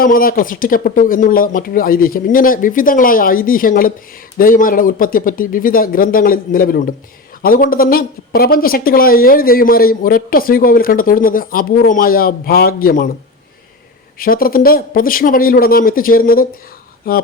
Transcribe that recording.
മാതാക്കൾ സൃഷ്ടിക്കപ്പെട്ടു എന്നുള്ള മറ്റൊരു ഐതിഹ്യം. ഇങ്ങനെ വിവിധങ്ങളായ ഐതിഹ്യങ്ങളും ദേവിമാരുടെ ഉൽപ്പത്തിയെപ്പറ്റി വിവിധ ഗ്രന്ഥങ്ങളിൽ നിലവിലുണ്ട്. അതുകൊണ്ട് തന്നെ പ്രപഞ്ചശക്തികളായ 7 ദേവിമാരെയും ഒരൊറ്റ ശ്രീകോവിൽ കണ്ട് തൊഴുന്നത് അപൂർവമായ ഭാഗ്യമാണ്. ക്ഷേത്രത്തിന്റെ പ്രദക്ഷിണ വഴിയിലൂടെ നാം എത്തിച്ചേരുന്നത്.